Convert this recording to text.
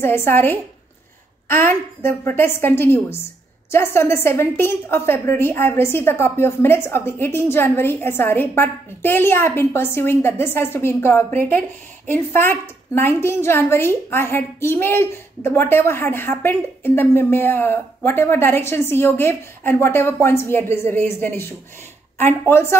SRA, and the protest continues. Just on the 17th of February, I have received a copy of minutes of the 18th January SRA, but daily I have been pursuing that this has to be incorporated. In fact, 19 January, I had emailed whatever had happened in the whatever direction CEO gave and whatever points we had raised an issue. And also